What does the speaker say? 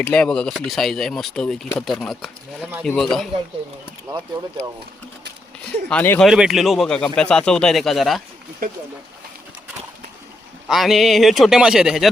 भेटले आहे बघा, कसली साईज आहे, मस्त पैकी खतरनाक. हे बघा. मला तेवढे द्यावं मग. आणि एक हर भेटलेलो बघा, गंप्या चाचवताय का जरा. आणि हे छोटे मासे आहेत ह्याच्यात.